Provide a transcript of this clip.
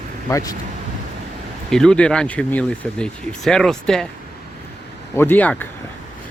Бачите? І люди раніше вміли садити, і все росте. От як?